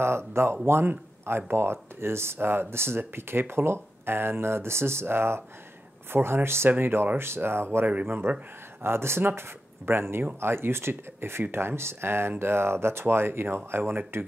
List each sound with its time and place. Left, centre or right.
0.0 s speech: right
7.8 s speech: right
8.8 s speech: right